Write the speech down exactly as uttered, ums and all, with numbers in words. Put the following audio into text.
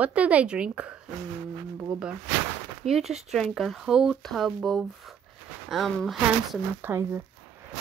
What did I drink? Um, Bloober. You just drank a whole tub of um hand sanitizer.